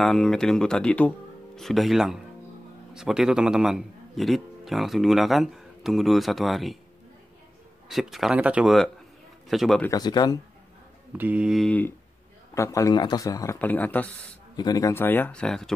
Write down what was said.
Methylene blue tadi itu sudah hilang. Seperti itu teman-teman. Jadi jangan langsung digunakan, tunggu dulu satu hari. Sip, sekarang saya coba aplikasikan di rak paling atas ya, rak paling atas ikan-ikan saya. Saya coba.